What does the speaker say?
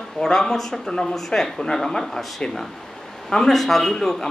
পরামর্শ টরামর্শ এখন আর আমার আসে না। আমরা সাধু লোক।